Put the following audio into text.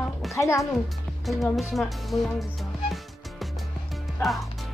Keine Ahnung. Also, wir müssen mal Mulan gesagt. Ah.